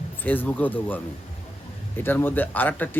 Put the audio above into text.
ফেসবুকেও দেবো আমি। এটার মধ্যে আর একটা।